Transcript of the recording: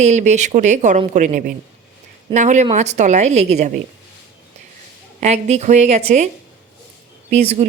তেল বেশ করে গরম করে নেবেন, না হলে মাছ তলায় লেগে যাবে। একদিক হয়ে গেছে, পিসগুলো।